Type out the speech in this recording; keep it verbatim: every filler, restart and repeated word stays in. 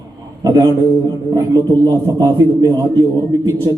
അതാണ് റഹ്മത്തുള്ള സഖാഫി നമ്മെ ആദ്യം ഓർമ്മിപ്പിച്ചത്.